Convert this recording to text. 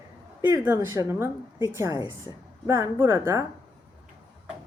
Bir danışanımın hikayesi. Ben burada.